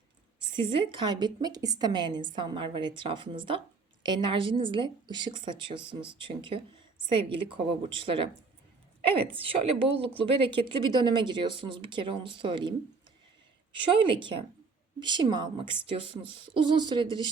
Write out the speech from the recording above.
Sizi kaybetmek istemeyen insanlar var etrafınızda. Enerjinizle ışık saçıyorsunuz çünkü sevgili kova burçları. Evet, şöyle bolluklu, bereketli bir döneme giriyorsunuz, bir kere onu söyleyeyim. Şöyle ki bir şey mi almak istiyorsunuz? Uzun süredir